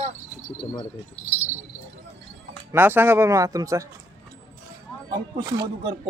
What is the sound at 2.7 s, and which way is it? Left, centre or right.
Speech, centre.